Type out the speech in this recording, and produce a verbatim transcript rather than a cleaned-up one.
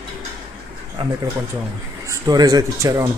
And ఇక్కడ కొంచెం storage అయితే ఇచ్చారు. అండ్.